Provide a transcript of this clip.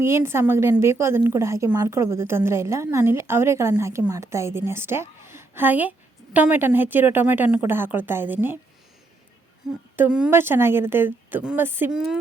ಏನು ಸಾಮಗ್ರಿಯನ್ನು ಬೇಕೋ ಅದನ್ನು ಕೂಡ ಹಾಕಿ ಮಾಡ್ಕೊಳ್ಬೋದು, ತೊಂದರೆ ಇಲ್ಲ. ನಾನಿಲ್ಲಿ ಅವರೆಕಾಳನ್ನು ಹಾಕಿ ಮಾಡ್ತಾಯಿದ್ದೀನಿ ಅಷ್ಟೇ. ಹಾಗೆ ಟೊಮೆಟೊನ, ಹೆಚ್ಚಿರೋ ಟೊಮೆಟೊನ ಕೂಡ ಹಾಕ್ಕೊಳ್ತಾ ಇದ್ದೀನಿ. ತುಂಬ ಚೆನ್ನಾಗಿರುತ್ತೆ, ತುಂಬ.